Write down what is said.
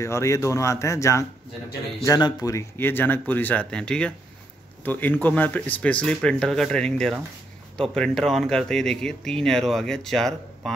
और ये दोनों आते हैं जनकपुरी, ये जनकपुरी से आते हैं, ठीक है। तो इनको मैं स्पेशली प्रिंटर का ट्रेनिंग दे रहा हूँ। तो प्रिंटर ऑन करते ही देखिए 3 एरो आ गया, 4, 5।